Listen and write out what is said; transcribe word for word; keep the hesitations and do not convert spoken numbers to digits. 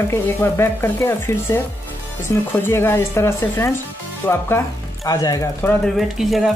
करके एक बार बैक करके फिर से इसमें खोजिएगा इस तरह से फ्रेंड्स, तो आपका आ जाएगा। थोड़ा देर वेट कीजिएगा।